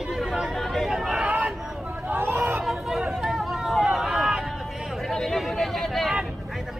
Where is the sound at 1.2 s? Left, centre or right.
Centre.